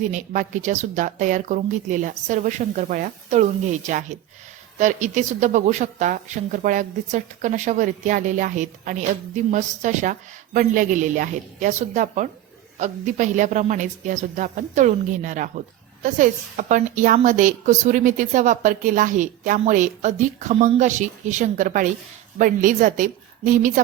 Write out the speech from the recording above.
बाकीच्या सुद्धा तयार करून घेतलेल्या सर्व शंकरपाळ्या तळून घ्यायच्या आहेत. तर इथे सुद्धा बघू शकता, शंकरपाळ्या अगदी चटकन अशा वरती आलेल्या आहेत आणि अगदी मस्त अशा बनल्या गेलेल्या आहेत. यासुद्धा आपण अगदी पहिल्याप्रमाणेच यासुद्धा आपण तळून घेणार आहोत. तसेच आपण यामध्ये कसुरी मेथीचा वापर केला आहे, त्यामुळे अधिक खमंग अशी ही शंकरपाळी बनली जाते. नेहमीच.